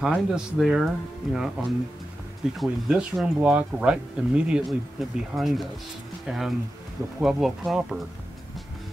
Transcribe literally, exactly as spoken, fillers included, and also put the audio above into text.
Behind us there, you know, on between this room block right immediately behind us and the Pueblo proper.